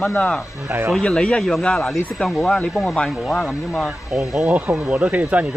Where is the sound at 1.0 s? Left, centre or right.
Centre.